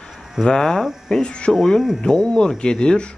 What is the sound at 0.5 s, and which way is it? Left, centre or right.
Speech, centre.